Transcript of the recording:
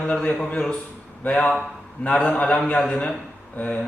Da yapabiliyoruz veya nereden alarm geldiğini.